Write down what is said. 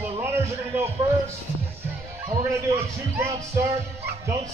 The runners are going to go first, and we're going to do a 2-count start. Don't